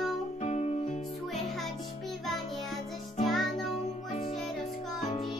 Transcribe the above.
Słychać śpiewanie, a za ścianą głos się rozchodzi.